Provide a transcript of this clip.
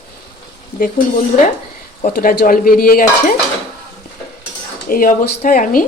দেখুন বন্ধুরা, কতটা জল বেরিয়ে গেছে। এই অবস্থায় আমি